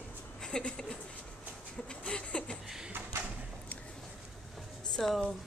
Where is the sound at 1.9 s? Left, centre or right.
Centre.